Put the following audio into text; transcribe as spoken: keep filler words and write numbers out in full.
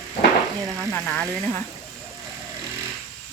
นี่นะคะหนาๆเลยนะคะ